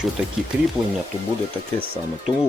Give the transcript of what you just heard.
Що такі кріплення, то буде таке саме. Тому